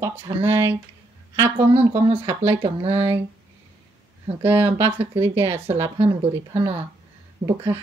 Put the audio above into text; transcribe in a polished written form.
Kok sanai, a kokno kokno saplai tongnai. Hwnkhe baksa kwrwi de chwla phano bwrwi phano bwkha.